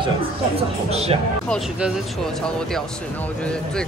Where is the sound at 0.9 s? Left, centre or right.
Centre.